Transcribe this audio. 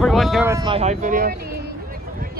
Everyone here with my hype video.